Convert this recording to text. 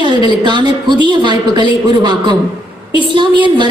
புதிய வாய்ப்புகளை உருவாக்கும். இஸ்லாமியன்.